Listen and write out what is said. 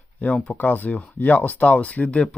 Я вам показую. Я оставив сліди.